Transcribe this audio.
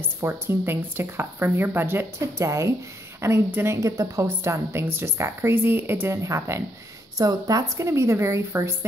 14 things to cut from your budget today, and I didn't get the post done. Things just got crazy. It didn't happen. So that's going to be the very first thing.